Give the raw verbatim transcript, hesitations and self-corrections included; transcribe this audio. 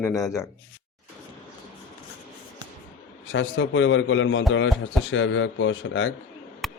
নেওয়া যাক। স্বাস্থ্য ও পরিবার কল্যাণ মন্ত্রণালয়, স্বাস্থ্য সেবা বিভাগ, প্রশাসন এক।